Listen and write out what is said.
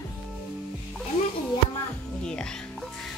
Emang iya, Ma? Iya.